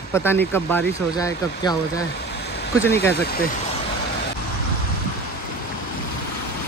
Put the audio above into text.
पता नहीं कब बारिश हो जाए, कब क्या हो जाए, कुछ नहीं कह सकते।